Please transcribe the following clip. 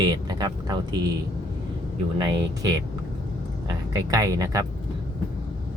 ตนะครับ เท่าที่ อยู่ในเขต ใกล้ๆนะครับ